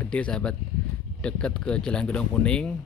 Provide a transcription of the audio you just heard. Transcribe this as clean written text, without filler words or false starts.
Gede sahabat, dekat ke Jalan Gedong Kuning.